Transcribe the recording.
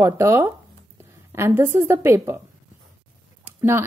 Water and this is the paper. Now